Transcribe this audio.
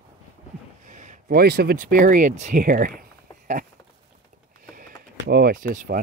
Voice of experience here. Oh, it's just fun.